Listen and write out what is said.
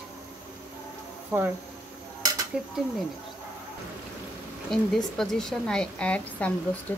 for 15 minutes. In this position, I add some roasted